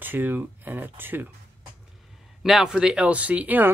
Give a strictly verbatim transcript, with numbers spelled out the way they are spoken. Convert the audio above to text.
two, and a two. Now for the L C M.